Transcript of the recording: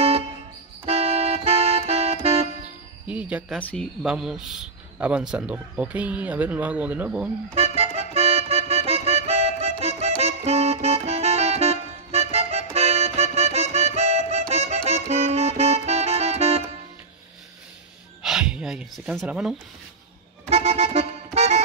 Y ya casi vamos avanzando. Ok, a ver, lo hago de nuevo. Ay, ay, se cansa la mano.